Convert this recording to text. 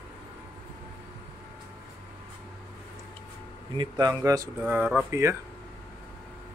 Ini tangga sudah rapi ya.